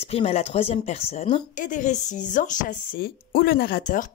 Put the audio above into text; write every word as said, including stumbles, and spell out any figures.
Exprime à la troisième personne, et des récits enchâssés où le narrateur